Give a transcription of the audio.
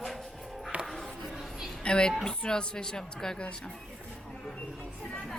Evet, bir sürü alışveriş yaptık arkadaşlar.